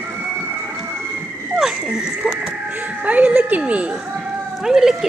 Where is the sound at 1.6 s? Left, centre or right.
Centre.